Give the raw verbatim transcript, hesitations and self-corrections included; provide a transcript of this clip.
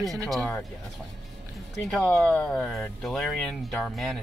Green card. Yeah, that's fine. Green card. Galarian Darmanitan.